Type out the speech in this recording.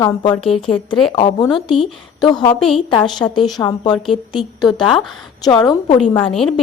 সম্পর্কের ক্ষেত্রে অবনতি তো হবেই, তার সাথে সম্পর্কের তিক্ততা চরম পরিমাণের।